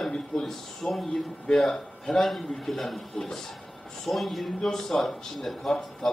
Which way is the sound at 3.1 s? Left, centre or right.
Centre.